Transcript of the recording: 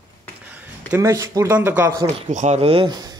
Demək, buradan da qalxırıq yuxarı.